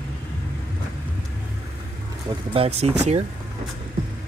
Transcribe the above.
Look at the back seats here.